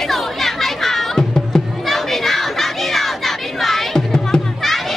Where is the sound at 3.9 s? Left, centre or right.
Centre.